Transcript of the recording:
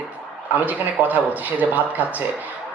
আমি যেখানে কথা বলছি, সে যে ভাত খাচ্ছে।